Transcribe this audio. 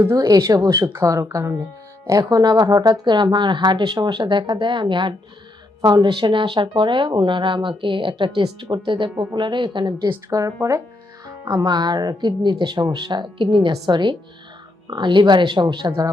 শুধু এইসব ওষুধ খাওয়ার কারণে। এখন আবার হঠাৎ করে আমার হার্টের সমস্যা দেখা দেয়। আমি হার্ট ফাউন্ডেশনে আসার পরে ওনারা আমাকে একটা টেস্ট করতে দেয় পপুলারে। এখানে টেস্ট করার পরে আমার কিডনিতে সমস্যা, কিডনি না সরি, লিভারের সমস্যা ধরা।